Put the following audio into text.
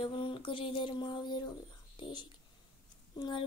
Bunun grileri mavileri oluyor. Değişik. Bunlar.